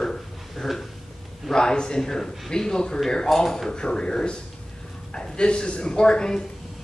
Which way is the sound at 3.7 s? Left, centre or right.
Centre.